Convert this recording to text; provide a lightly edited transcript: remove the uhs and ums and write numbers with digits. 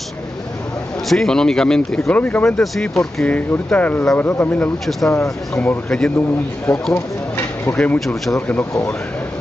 Sí. Económicamente. Económicamente sí, porque ahorita la verdad también la lucha está como cayendo un poco, porque hay mucho luchador que no cobra.